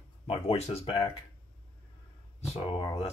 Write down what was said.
My voice is back. So that's